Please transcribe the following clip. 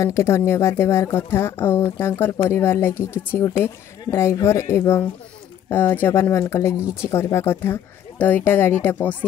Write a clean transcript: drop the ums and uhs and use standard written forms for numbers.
ମାନକେ ଧନ୍ୟବାଦ ଦେବାର କଥା ଆଉ ତାଙ୍କର ପରିବାର ଲାଗି କିଛି ଗୋଟେ ଡ୍ରାଇଭର ଏବଂ ଯବାନ ମାନଙ୍କ ଲାଗି କିଛି କରିବା କଥା। ତ ଏଇଟା ଗାଡ଼ିଟା ପଶି।